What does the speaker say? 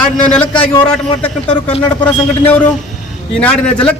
ನಾಡಿನ ನೆಲಕ್ಕಾಗಿ ಹೋರಾಟ ಮಾಡ್ತಕ್ಕಂಥವ್ರು ಕನ್ನಡ ಪರ ಸಂಘಟನೆಯವರು. ಈ ನಾಡಿನ ಜಲಕ್ಕಾಗಿ.